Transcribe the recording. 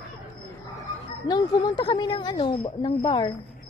Nung pumunta kami ng ano, ng bar.